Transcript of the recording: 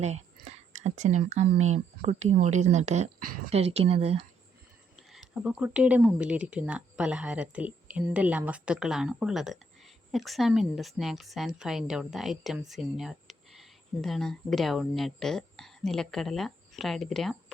അല്ലേ? അച്ഛനും അമ്മയും കുട്ടിയും കൂടി ഇരുന്നിട്ട് കഴിക്കുന്നത്. അപ്പോൾ കുട്ടിയുടെ മുമ്പിലിരിക്കുന്ന പലഹാരത്തിൽ എന്തെല്ലാം വസ്തുക്കളാണ് ഉള്ളത്? Examine the snacks and find out the items in it. എന്താണ്? ഗ്രൗണ്ട് നട്ട്, നിലക്കടല, ഫ്രൈഡ് ഗ്രാം.